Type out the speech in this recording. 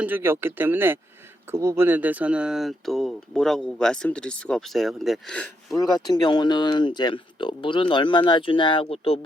적이 없기 때문에 그 부분에 대해서는 또 뭐라고 말씀드릴 수가 없어요. 근데 물 같은 경우는 이제 또 물은 얼마나 주냐고 또.